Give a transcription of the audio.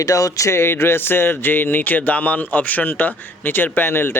এটা হচ্ছে এই ড্রেসের যে নিচের দামান অপশনটা, নিচের প্যানেলটা।